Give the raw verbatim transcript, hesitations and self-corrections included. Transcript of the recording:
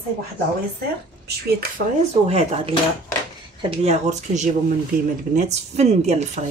واحد العويصير بشوية ال fraise، وهذا هاد هاد الياغورت كنجيبو من بيم البنات، فن ديال ال fraise.